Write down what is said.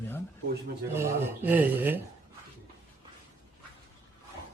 보시면 제가 예.